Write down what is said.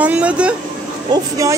Anladı. Of ya.